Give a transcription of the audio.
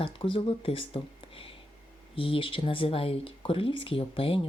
Катку золотисту. Її ще називають королівський опеньок.